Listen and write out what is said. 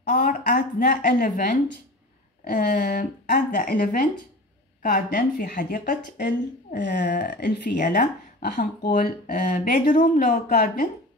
Are at the elephant garden، في حديقة الفيلة. راح نقول bedroom لو garden.